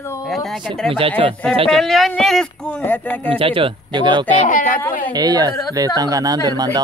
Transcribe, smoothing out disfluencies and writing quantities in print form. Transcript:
Muchachos, muchachos. Muchachos, yo creo que ellas le están ganando el mandado.